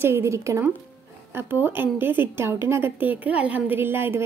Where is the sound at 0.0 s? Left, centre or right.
Right.